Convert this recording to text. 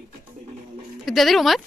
Did they don't.